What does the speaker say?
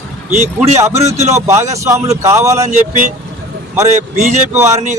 ఈ గుడి అభివృద్ధిలో భాగస్వాములు కావాలని చెప్పి మరి బీజేపీ వారిని.